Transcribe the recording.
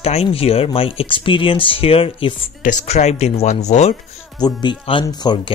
Time here, my experience here, if described in one word, would be unforgettable.